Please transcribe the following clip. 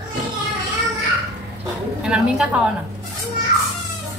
Em ăn miếng cá kho nè.